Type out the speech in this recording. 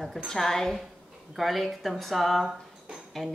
Krachai, garlic, ខ្ទឹមស and.